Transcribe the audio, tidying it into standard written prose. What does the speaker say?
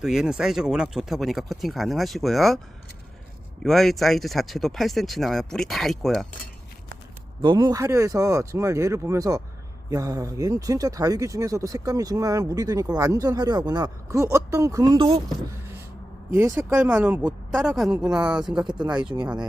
또 얘는 사이즈가 워낙 좋다 보니까 커팅 가능하시고요. 이 아이 사이즈 자체도 8cm 나와요. 뿌리 다 있고요. 너무 화려해서 정말 얘를 보면서 야, 얘는 진짜 다육이 중에서도 색감이 정말 물이 드니까 완전 화려하구나. 그 어떤 금도 얘 색깔만은 못 따라가는구나 생각했던 아이 중에 하나예요.